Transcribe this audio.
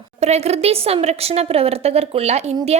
പ്രകൃതി സംരക്ഷണ പ്രവർത്തകർക്കുള്ള ഇന്ത്യ.